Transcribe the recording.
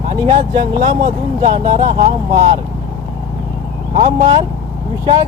आणि ह्या जंगलामधून जाणारा हा मार्ग विशाळ.